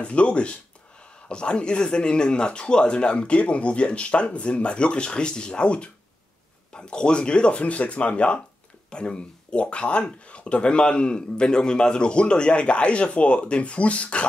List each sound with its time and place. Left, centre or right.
0.0 s speech: left